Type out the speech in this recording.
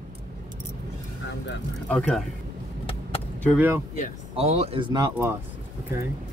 I'm done. Okay. Trivio? Yes. All is not lost, okay?